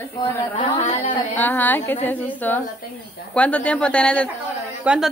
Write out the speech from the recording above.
Ajá, es que se asustó. ¿Cuánto tiempo tenés? ¿Cuánto